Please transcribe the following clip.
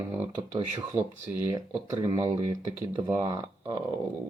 Тобто, що хлопці отримали такі два.